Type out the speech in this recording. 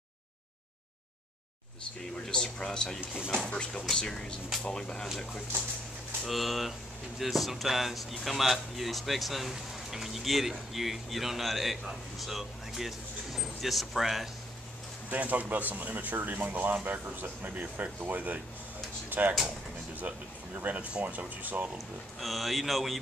This game, we're just surprised how you came out the first couple of series and falling behind that quickly. It just sometimes you come out, you expect something, and when you get it, you don't know how to act. So I guess just surprised. Dan talked about some immaturity among the linebackers that maybe affect the way they tackle. I mean, does that, from your vantage point, is that what you saw a little bit? You know, when you